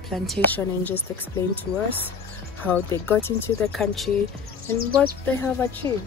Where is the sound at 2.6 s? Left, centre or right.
Centre.